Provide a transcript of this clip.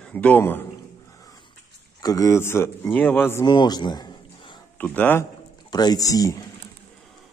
Дома, как говорится, невозможно туда пройти.